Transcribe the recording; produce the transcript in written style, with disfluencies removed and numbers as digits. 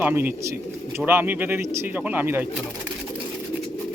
আমি নিচ্ছি, জোড়া আমি বেঁধে দিচ্ছি যখন আমি দায়িত্ব নেবো।